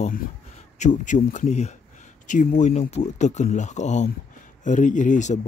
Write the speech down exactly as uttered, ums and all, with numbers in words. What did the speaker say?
មជួបជុំគ្នាជាមួយនឹងពួកទឹកកន្លោះក្អមរីករាយសប្